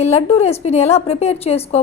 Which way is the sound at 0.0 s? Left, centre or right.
Left.